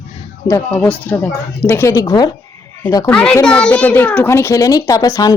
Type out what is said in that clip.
দেখো অবস্থাটা দেখো, দেখে এদিক ঘোর, দেখো মুখের মধ্যে তো একটুখানি খেলে নিক, তারপর স্নান।